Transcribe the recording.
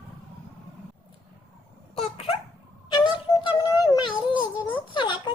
দেখো, আমি এখন কেমন আমার মায়ের লেজু নিয়ে খেলা।